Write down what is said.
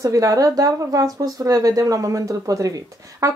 Să vi le arăt, dar v-am spus, le vedem la momentul potrivit.